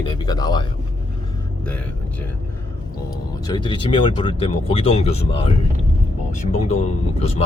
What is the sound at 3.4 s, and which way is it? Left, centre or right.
Speech, centre.